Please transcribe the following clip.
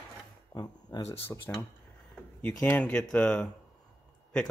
Well, as it slips down, you can get the pickup.